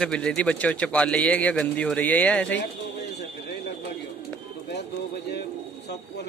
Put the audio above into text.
फिर रही थी, बच्चे बच्चे पाल रही है या गंदी हो रही है या ऐसे ही? 2 बजे से फिर रही लगभग, दोपहर 2 बजे सबको।